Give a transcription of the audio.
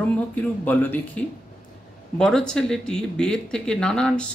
ব্রহ্ম কিরূপ বলো দেখি। বড় ছেলেটি বেদ থেকে নানান।